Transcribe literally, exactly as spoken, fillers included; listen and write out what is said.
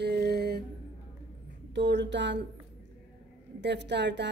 Doğrudan defterden.